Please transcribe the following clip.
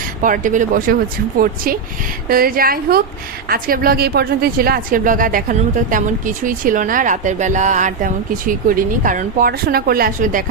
পড়ার টেবিলে বসে হচ্ছে পড়ছি। তো যাই হোক, আজকের ব্লগ এই পর্যন্তই ছিল। আজকের ব্লগ আর দেখানোর মতো তেমন কিছুই ছিল না। রাতের বেলা আর তেমন কিছুই করিনি, কারণ পড়াশোনা করলে আসলে দেখা।